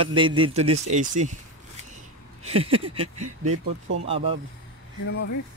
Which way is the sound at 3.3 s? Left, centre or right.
Right.